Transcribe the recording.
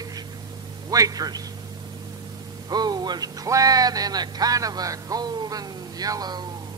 Waitress who was clad in a kind of a golden yellow.